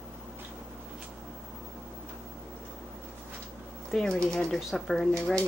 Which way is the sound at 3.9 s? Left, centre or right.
Centre.